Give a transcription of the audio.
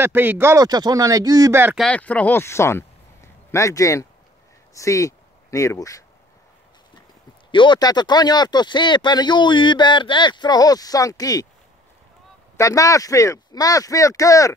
Közepéig galocs, az onnan egy überke extra hosszan. Meg Jane, C. Nirvus. Jó, tehát a kanyartól szépen jó übert extra hosszan ki. Tehát másfél kör.